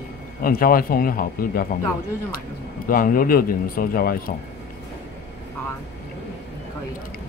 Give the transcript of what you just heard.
那你叫外送就好，不是比较方便？对啊，我就是买个什么。对啊，你就6点的时候叫外送。好啊，可以。